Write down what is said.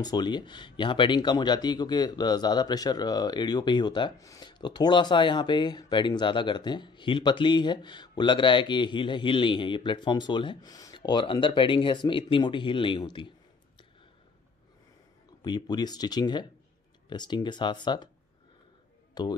Soul ये यहाँ padding कम हो जाती है क्योंकि ज़्यादा प्रेशर एड़ियों पे ही होता है, तो थोड़ा सा यहाँ पे पैडिंग ज़्यादा करते हैं। हील पतली ही है, वो लग रहा है कि ये हील है, हील नहीं है, ये प्लेटफॉर्म सोल है और अंदर पैडिंग है इसमें, इतनी मोटी हील नहीं होती। तो ये पूरी स्टिचिंग है पेस्टिंग के साथ साथ। तो।